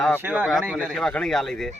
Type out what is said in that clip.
સેવા ઘણી આલી છે.